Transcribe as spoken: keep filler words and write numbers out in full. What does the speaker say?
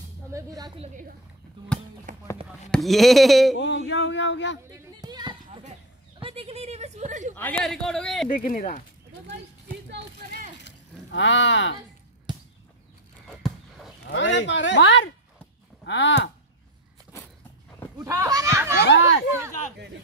हमें बुरा क्यों लगेगा? ये ओ हो गया हो गया हो गया। दिख नहीं रही यार। अबे दिख नहीं रही, बस सूरज ऊपर आ गया, रिकॉर्ड हो गया। दिख नहीं रहा। अबे भाई सीधा ऊपर है। हाँ मार। हाँ उठा बस।